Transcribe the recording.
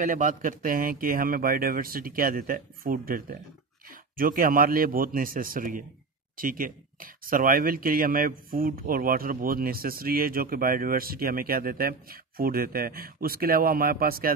पहले बात करते हैं कि हमें बायोडाइवर्सिटी क्या देता है, फूड देता है, जो कि हमारे लिए बहुत नेसेसरी है। ठीक है, सर्वाइवल के लिए हमें फूड और वाटर बहुत नेसेसरी है, जो कि बायोडाइवर्सिटी हमें क्या देता है, फूड देता है। उसके अलावा हमारे पास क्या